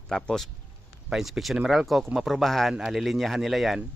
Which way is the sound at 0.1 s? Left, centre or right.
Centre.